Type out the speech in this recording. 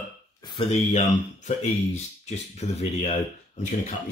For ease, just for the video, I'm just going to cut